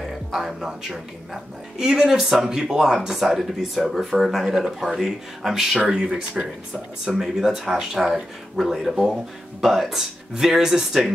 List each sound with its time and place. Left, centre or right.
0.3 s a woman's voice: centre
4.5 s a woman's voice: centre
4.7 s a woman's voice: centre